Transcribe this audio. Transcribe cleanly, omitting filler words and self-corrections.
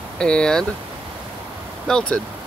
And melted.